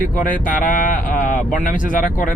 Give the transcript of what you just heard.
করে তারা বর্ণামিসে যারা করে।